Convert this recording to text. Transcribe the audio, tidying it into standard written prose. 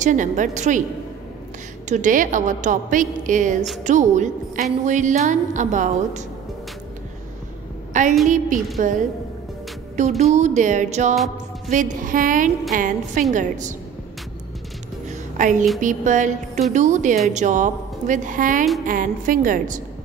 Number 3. Today our topic is tool and we learn about early people to do their job with hand and fingers. Early people to do their job with hand and fingers.